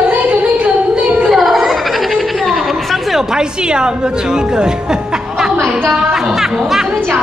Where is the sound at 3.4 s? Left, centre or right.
Right.